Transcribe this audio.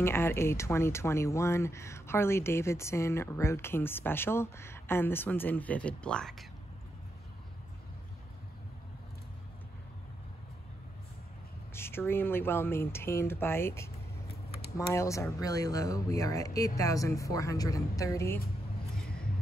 At a 2021 Harley-Davidson Road King Special, and this one's in vivid black. Extremely well-maintained bike. Miles are really low. We are at 8,430.